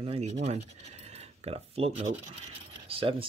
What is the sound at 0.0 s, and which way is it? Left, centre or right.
Speech, right.